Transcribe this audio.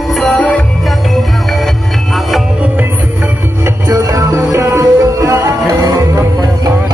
Yang nonton banyak banget.